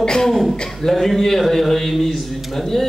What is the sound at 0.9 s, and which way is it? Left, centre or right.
A man's voice, centre.